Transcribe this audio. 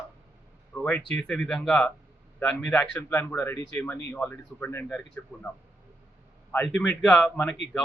Provide చేసే విధంగా దాని మీద యాక్షన్ ప్లాన్ కూడా రెడీ చేయమని ఆల్రెడీ సూపరింటెండెంట్ గారికి చెప్పున్నాం. అల్టిమేట్గా మనకి.